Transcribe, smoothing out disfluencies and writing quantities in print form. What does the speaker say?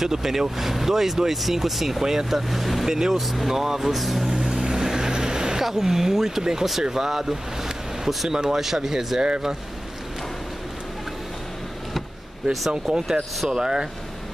Do pneu 225/50, pneus novos. Carro muito bem conservado, possui manual e chave reserva. Versão com teto solar.